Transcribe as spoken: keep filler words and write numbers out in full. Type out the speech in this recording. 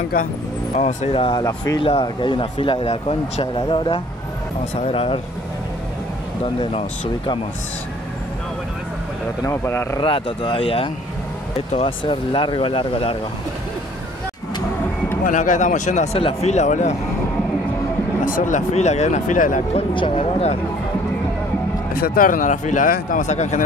Vamos a ir a la fila, que hay una fila de la concha de la lora. Vamos a ver, a ver dónde nos ubicamos. Pero tenemos para rato todavía, ¿eh? Esto va a ser largo, largo, largo. Bueno, acá estamos yendo a hacer la fila, boludo. A hacer la fila, que hay una fila de la concha de la lora. Es eterna la fila, ¿eh? Estamos acá en General.